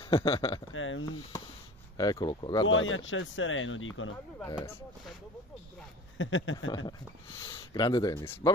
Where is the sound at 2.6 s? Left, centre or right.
Left.